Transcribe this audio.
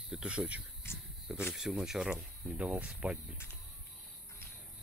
Петушочек, который всю ночь орал, не давал спать, блин.